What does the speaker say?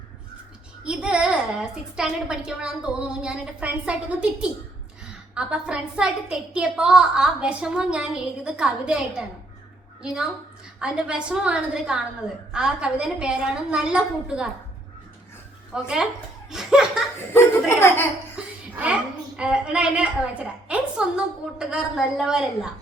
ഇത് six standard പഠിക്കുമ്പോഴാണെന്ന് തോന്നുന്നു, ഞാൻ എന്റെ ഫ്രണ്ട്സായിട്ടൊന്ന് തെറ്റി. അപ്പൊ ഫ്രണ്ട്സായിട്ട് തെറ്റിയപ്പോ ആ വിഷമം ഞാൻ എഴുതിയത് കവിതയായിട്ടാണ്. അതിന്റെ വിഷമമാണ് ഇതിൽ കാണുന്നത്. ആ കവിതേന്റെ പേരാണ് നല്ല കൂട്ടുകാർ. ഓക്കെ, എടാ, എന്നെ വായിച്ചരാ. എൻ സ്വന്തം കൂട്ടുകാർ നല്ലവരല്ല.